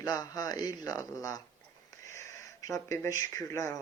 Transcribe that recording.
İlahe illallah. Rabbime şükürler.